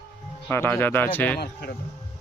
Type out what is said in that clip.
আর রাজাদা আছে।